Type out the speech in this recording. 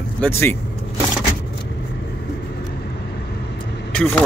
Let's see. 2, 4.